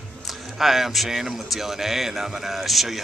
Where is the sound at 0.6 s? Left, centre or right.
Centre.